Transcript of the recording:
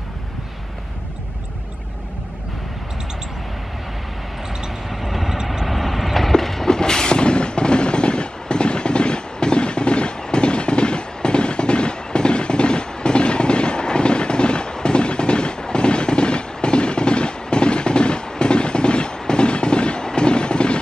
(no speech)